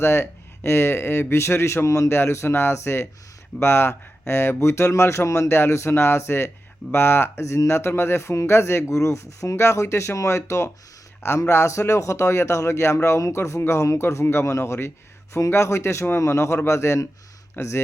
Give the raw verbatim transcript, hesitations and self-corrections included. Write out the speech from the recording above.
যায় বিষরি সম্বন্ধে আলোচনা আছে বা বৈতলমাল সম্বন্ধে আলোচনা আছে বা জিন্নাতর মাঝে ফুঙ্গা যে গুরু ফুঙ্গা হইতে সময় তো আমরা আসলেও কথা হইয়া তাহলে কি আমরা অমুকর ফুঙ্গা অমুকর ফুঙ্গা মনে করি। ফুঙ্গা হইতে সময় মনে করবা যেন যে।